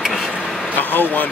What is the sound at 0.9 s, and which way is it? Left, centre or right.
Speech, left.